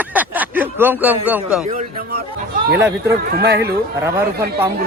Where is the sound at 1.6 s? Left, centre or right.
Right.